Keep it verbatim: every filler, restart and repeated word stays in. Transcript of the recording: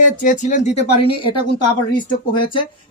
চেয়েছিলেন, দিতে পারিনি, এটা কিন্তু আবার রিস্টক হয়েছে।